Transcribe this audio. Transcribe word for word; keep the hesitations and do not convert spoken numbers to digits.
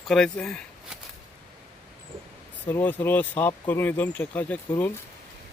करायचं आहे. सर्व सर्व साफ करून, एकदम चकाचक करून.